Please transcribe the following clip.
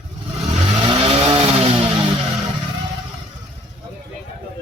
(no speech)